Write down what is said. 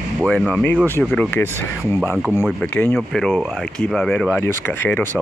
Bueno, amigos, yo creo que es un banco muy pequeño, pero aquí va a haber varios cajeros.